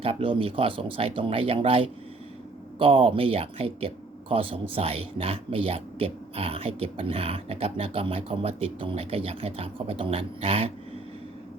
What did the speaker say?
ครับหรือว่ามีข้อสงสัยตรงไหนอย่างไร ก็ไม่อยากให้เก็บข้อสงสัยนะไม่อยากเก็บให้เก็บปัญหานะครับนะก็หมายความว่าติดตรงไหนก็อยากให้ถามเข้าไปตรงนั้นนะ